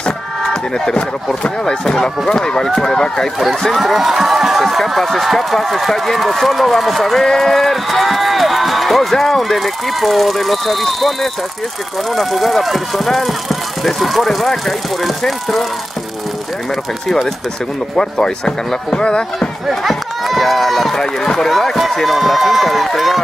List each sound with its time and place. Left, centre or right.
0.9 s speech: left
1.9 s speech: centre
3.7 s speech: centre
12.2 s speech: centre
17.9 s speech: centre
19.7 s run: centre
20.9 s speech: centre
21.5 s speech: centre